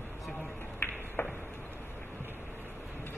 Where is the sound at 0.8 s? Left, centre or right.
Left.